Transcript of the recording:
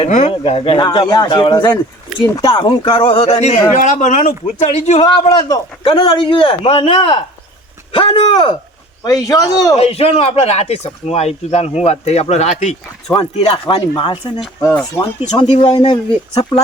ના, યાર, શેઠું છે ને, ચિંતા હું કરો છો તમે? રૂપિયાવાળા બનવાનું ભૂત ચડી ગયું હો આપડે તો. કને ચડી ગયું છે? મને. હાનું? પૈસાનું. પૈસાનું. આપણે રાતે સપનું આવ્યું તું તાન, હું વાત થઈ આપણે રાતે. શાંતિ રાખવાની માલ છે ને. શાંતિ શાંતિ એને સપ્લાય.